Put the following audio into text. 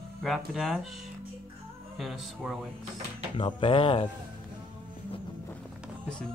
Rapidash, and a Swirlix. Not bad. This is